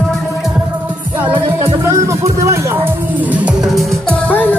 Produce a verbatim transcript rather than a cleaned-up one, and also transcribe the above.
Ya, la que, la que aplaude más fuerte baila. Baila.